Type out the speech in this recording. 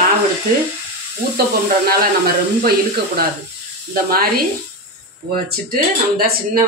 மாவு எடுத்து ஊத்தப்பம்ன்றனால நம்ம ரொம்ப இழுக்கக்கூடாது. இந்த மாதிரி வச்சுட்டு நம்ம சின்ன.